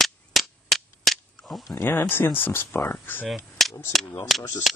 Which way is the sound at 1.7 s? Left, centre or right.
Left.